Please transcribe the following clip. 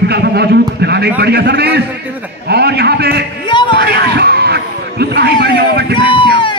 विकल्प मौजूद। फिलहाल एक बढ़िया सर्विस और यहाँ पे बढ़िया शॉट, उतना ही बढ़िया ओवर डिफेंस किया।